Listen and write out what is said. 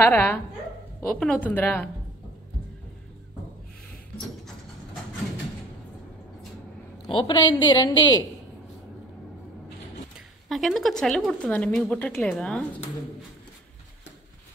రా, ఓపెన్ అవుతుందిరా. ఓపెన్ అయింది, రండి. నాకెందుకు చలి పుడుతుందండి, మీకు పుట్టట్లేదా?